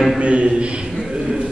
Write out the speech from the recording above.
Mais.